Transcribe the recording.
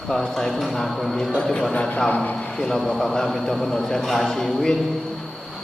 ก็อาศัยคุณงามความดีปัจจุบันธรรมที่เราบอกว่าเป็นตัวกำหนดชะตาชีวิต